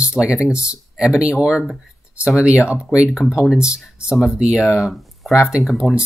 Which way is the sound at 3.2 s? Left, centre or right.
Centre.